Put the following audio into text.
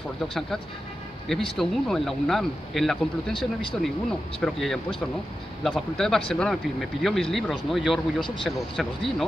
For Dogs and Cats. He visto uno en la UNAM, en la Complutense no he visto ninguno, espero que ya hayan puesto, ¿no? La Facultad de Barcelona me pidió mis libros, ¿no? Y yo orgulloso se los di, ¿no?